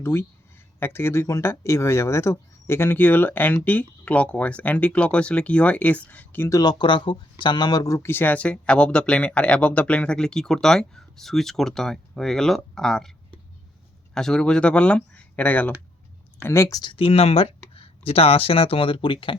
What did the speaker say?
2, 1 থেকে 2 কোনটা? এইভাবে যাবো, তাই তো? এখানে কী হলো? Anti clockwise. Anti clockwise হলে কী হয়? এস। কিন্তু লক্ষ্য রাখো, 4 নম্বর গ্রুপ কিসে আছে? অ্যাবভ the প্লেনে। আর অ্যাবভ the প্লেনে থাকলে কী করতে হয়? সুইচ করতে হয়। হয়ে গেল আর। আশা করি বোঝাতে পারলাম। এটা গেল। নেক্সট 3 নাম্বার, যেটা আসে না তোমাদের পরীক্ষায়।